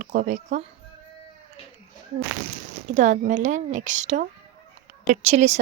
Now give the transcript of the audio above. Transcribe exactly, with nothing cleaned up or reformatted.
ಮಾಡ್ಕೋಬೇಕು. ಇದಾದಮೇಲೆ next red chilli.